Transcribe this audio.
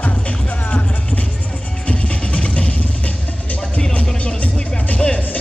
Martino's gonna go to sleep after this.